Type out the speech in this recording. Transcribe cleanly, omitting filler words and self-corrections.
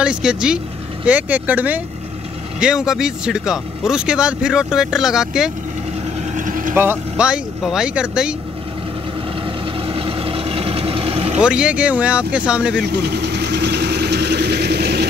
40 kg एक एकड़ में गेहूं का बीज छिड़का और उसके बाद फिर रोटोवेटर लगा के बवाई कर दी। और ये गेहूं है आपके सामने बिल्कुल।